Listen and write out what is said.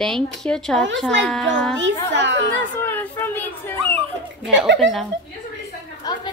Thank you, Cha-Cha. Like Jolisa. Open this one. It's from me too. Yeah, open now. Open.